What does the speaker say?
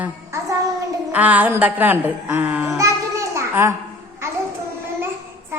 ആ സാധനം കണ്ടില്ലേ? ആ, അത് ഉണ്ടാക്കണ കണ്ട്. ആ. ഉണ്ടാക്കുന്നില്ല. ആ. അത് തിന്നുന്ന.